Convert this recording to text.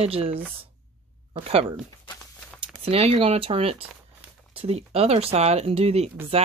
Edges are covered. So now you're going to turn it to the other side and do the exact